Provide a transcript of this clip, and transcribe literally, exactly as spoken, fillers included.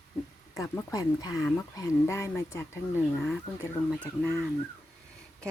กับมะแขวนค่ะมะแขวนได้มาจากทางเหนือ เพิ่งจะลงมาจากน่าน